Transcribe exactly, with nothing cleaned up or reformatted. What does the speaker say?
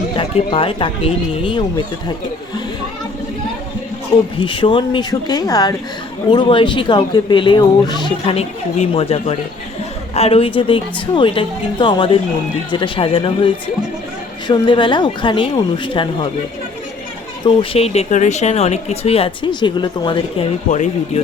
যাকে পায় তাকেই নিয়েই ও মেতে থাকে। ও ভীষণ মিশুকে, আর ওর বয়সী কাউকে পেলে ও সেখানে খুবই মজা করে। আর ওই যে দেখছো, ওইটা কিন্তু আমাদের মন্দির, যেটা সাজানো হয়েছে। সন্ধেবেলা ওখানেই অনুষ্ঠান হবে। তো সেই ডেকোরেশন অনেক কিছুই আছে, সেগুলো তোমাদেরকে আমি পরে ভিডিও।